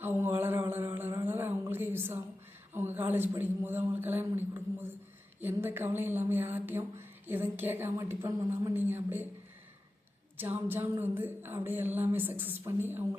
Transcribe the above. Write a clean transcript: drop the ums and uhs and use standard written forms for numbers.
அவங்க வளர வளர வளர வளர அவங்களுக்கே யூஸ் ஆகும். அவங்க காலேஜ் படிக்கும்போது, அவங்களுக்கு கல்யாணம் பண்ணி கொடுக்கும்போது எந்த கவலையும் இல்லாமல், யார்கிட்டையும் எதுவும் கேட்காம, டிபெண்ட் பண்ணாமல் நீங்கள் அப்படியே ஜாம் ஜாம்னு வந்து அப்படியே எல்லாமே சக்ஸஸ் பண்ணி அவங்க.